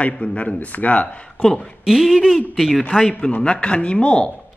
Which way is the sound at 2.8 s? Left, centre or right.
Centre.